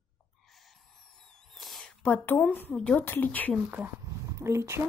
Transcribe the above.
Потом идет личинка.